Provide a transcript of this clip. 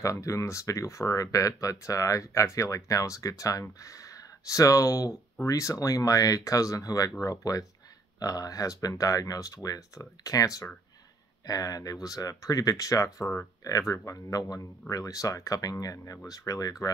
On doing this video for a bit, but I feel like now is a good time. So recently my cousin who I grew up with has been diagnosed with cancer, and it was a pretty big shock for everyone. No one really saw it coming, and it was really aggressive.